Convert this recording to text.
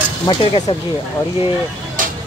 मटर का सब्जी है। और ये।